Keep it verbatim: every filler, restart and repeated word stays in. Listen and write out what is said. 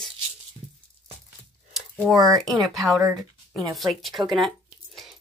Or, you know, powdered, you know, flaked coconut.